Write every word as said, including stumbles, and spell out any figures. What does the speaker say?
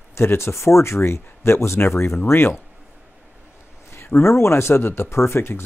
That it's a forgery that was never even real. Remember when I said that the perfect